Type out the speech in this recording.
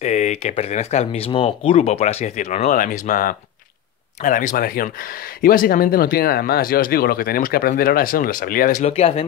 que pertenezca al mismo grupo, por así decirlo, ¿no? A la misma legión. Y básicamente no tiene nada más. Ya os digo, lo que tenemos que aprender ahora son las habilidades, lo que hacen.